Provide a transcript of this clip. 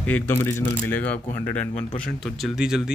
एकदम ओरिजिनल मिलेगा आपको 101%। तो जल्दी जल्दी।